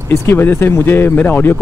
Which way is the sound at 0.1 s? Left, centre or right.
Left.